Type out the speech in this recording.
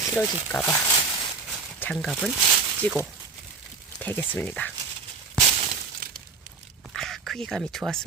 싫어질까봐 장갑은 찌고 캐겠습니다. 아, 크기감이 좋았습니다.